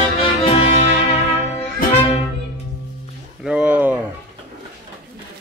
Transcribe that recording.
Bravo.